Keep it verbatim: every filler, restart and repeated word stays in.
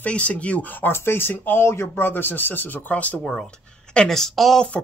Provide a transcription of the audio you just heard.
Facing you are facing all your brothers and sisters across the world. And it's all for